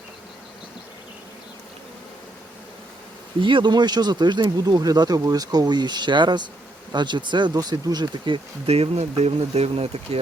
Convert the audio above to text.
І я думаю, що за тиждень буду оглядати обов'язково її ще раз, адже це досить дуже таке дивне, дивне, дивне таке.